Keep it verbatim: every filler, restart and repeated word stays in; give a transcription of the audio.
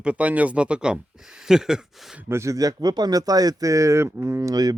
Питання знатокам. Значить, як ви пам'ятаєте, м,